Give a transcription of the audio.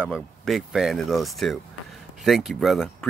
I'm a big fan of those two. Thank you, brother.